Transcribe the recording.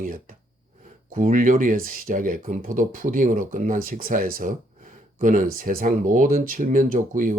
굴 요리에서 시작해 건포도 푸딩으로 끝난 식사에서 그는 세상 모든 칠면조 구이와